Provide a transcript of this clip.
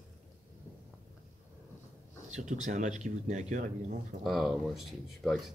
Surtout que c'est un match qui vous tenait à cœur, évidemment, Florent. Ah, moi, j'étais super excité.